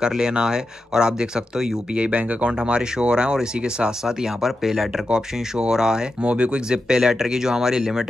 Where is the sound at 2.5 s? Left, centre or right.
Right.